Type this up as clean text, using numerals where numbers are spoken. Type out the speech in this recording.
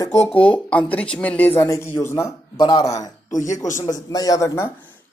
को अंतरिक्ष में ले जाने की योजना बना रहा है। तो ये क्वेश्चन बस इतना याद रखना।